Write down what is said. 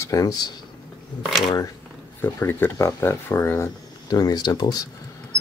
Pins. I feel pretty good about that for doing these dimples.